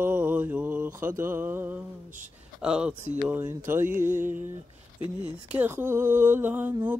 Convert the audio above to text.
אור חדש על ציון תאיר ונזכה כולנו.